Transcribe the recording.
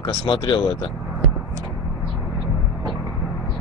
Смотрел это.